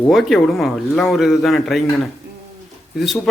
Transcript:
Okay விடுமா, எல்லாம் ஒரு இது தானே, ட்ரையிங் தானே. இது சூப்பர்.